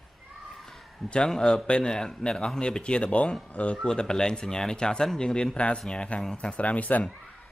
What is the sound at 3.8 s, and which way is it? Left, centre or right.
A man's voice, centre.